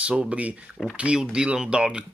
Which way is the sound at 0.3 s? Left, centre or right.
Right.